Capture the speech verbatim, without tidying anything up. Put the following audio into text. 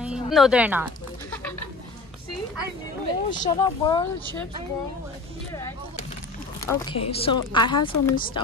No, they're not. See, I knew it. No, shut up. Where are the chips, bro? Okay, so I have so many stuff.